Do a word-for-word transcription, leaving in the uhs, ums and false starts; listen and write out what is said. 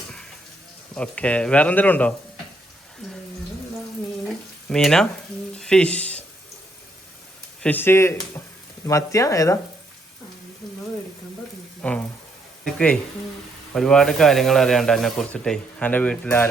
Okay, വേറെ എന്തെങ്കിലും ഉണ്ടോ? വേറെന്താ, മീന്. മീന, ഫിഷ്. ഫിഷ് മത്തിയ ഏതാ? ഉമ്മ മേടിക്കാൻ പറഞ്ഞു. ഉം. എനിക്കേ ഒരുപാട് കാര്യങ്ങൾ അറിയാണ്ട് എന്നെ കുറിച്ചിട്ടേ. എന്റെ വീട്ടിൽ.